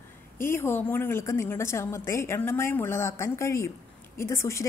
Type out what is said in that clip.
ഈ ഹോർമോണുകൾക്ക് നിങ്ങളുടെ ചർമ്മത്തെ എണ്ണമയമുള്ളതാക്കാൻ കഴിയും. ഇത് സുഷിര